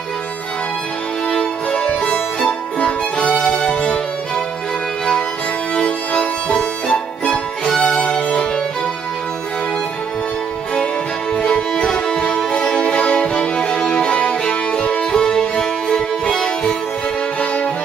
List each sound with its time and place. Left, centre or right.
1.3 s music: left
5.8 s music: left
11.3 s music: left